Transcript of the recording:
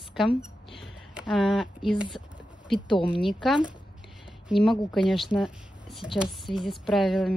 Из питомника. Не могу, конечно, сейчас в связи с правилами.